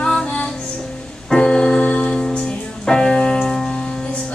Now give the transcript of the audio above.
Promise good to me. Is.